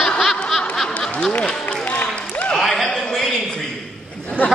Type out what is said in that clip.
I have been waiting for you.